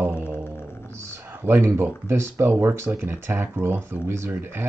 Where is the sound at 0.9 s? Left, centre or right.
Right.